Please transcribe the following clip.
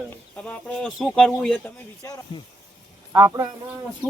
હવે આપણે શું કરવું એ તમે વિચારો. આપણે આમાં શું?